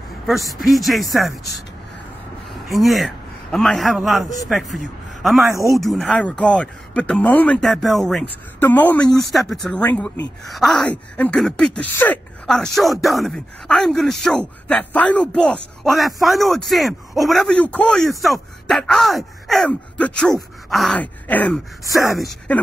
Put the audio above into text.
Versus PJ Savage. And yeah, I might have a lot of respect for you. I might hold you in high regard, but the moment that bell rings, the moment you step into the ring with me, I am gonna beat the shit out of Sean Donovan. I am gonna show that final boss or that final exam or whatever you call yourself that I am the truth. I am Savage. And I'm